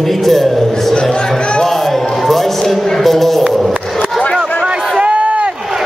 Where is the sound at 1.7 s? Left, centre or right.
Centre.